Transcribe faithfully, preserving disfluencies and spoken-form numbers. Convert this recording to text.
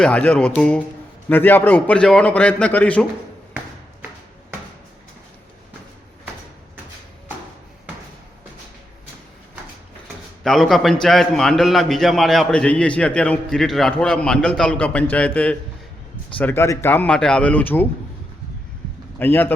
હાજર હોતું નથી. આપણે ઉપર જવાનો પ્રયત્ન કરીશું. તાલુકા પંચાયત માંડલના બીજા માળે આપણે જઈએ છીએ. અત્યારે હું કિરીટ રાઠોડા માંડલ તાલુકા પંચાયતે સરકારી કામ માટે આવેલું છું. અહીંયા.